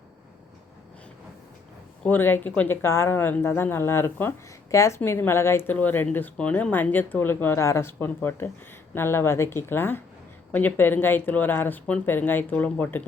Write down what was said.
ஊறுகாய்க்கு கொஞ்சம் காரம் இருந்தால் தான் நல்லாயிருக்கும். காஷ்மீரி மிளகாய்த்தூள் ஒரு 2 ஸ்பூனு, மஞ்சத்தூளுக்கு ஒரு அரை ஸ்பூன் போட்டு நல்லா வதக்கிக்கலாம். கொஞ்சம் பெருங்காயத்தூள் ஒரு அரை ஸ்பூன் பெருங்காயத்தூளும் போட்டுக்கலாம்.